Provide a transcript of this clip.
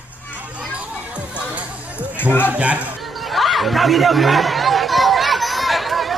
ถูกยัด ทีเดียว